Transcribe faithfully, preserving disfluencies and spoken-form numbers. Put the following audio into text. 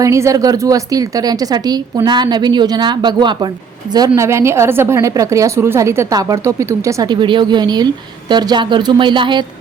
बहिणी जर गरजू असतील तर यांच्यासाठी पुन्हा नवीन योजना बघू आपण. जर नव्याने अर्ज भरणे प्रक्रिया सुरू झाली तर ताबडतोब मी तुमच्यासाठी व्हिडिओ घेऊन येईल. तर ज्या गरजू महिला आहेत.